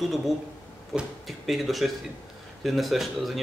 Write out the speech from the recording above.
Суду був від тих 5 до 6. Ти несеш за.